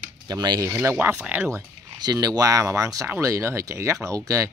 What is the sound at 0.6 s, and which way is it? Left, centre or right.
Speech, right.